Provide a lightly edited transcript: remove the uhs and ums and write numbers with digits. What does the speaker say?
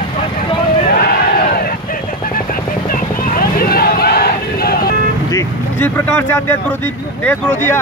जी, जिस प्रकार से आज देश विरोधी।